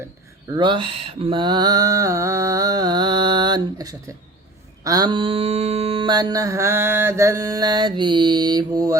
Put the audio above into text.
রহমান একসাথে। আম্মান হাযাল্লাযী হুয়া।